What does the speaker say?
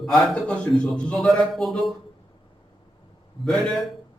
Artı kosinüs 30 olarak bulduk. Bölü.